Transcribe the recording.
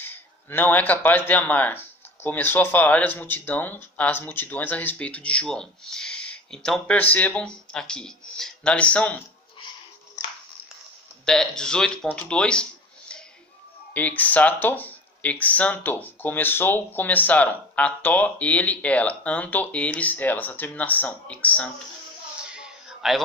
Não é capaz de amar. Começou a falar às multidões a respeito de João. Então percebam aqui, na lição 18.2, exato, exanto, começou, começaram, ató, ele, ela, anto, eles, elas, a terminação, exanto. Aí